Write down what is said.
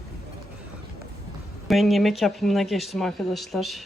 Ben yemek yapımına geçtim arkadaşlar.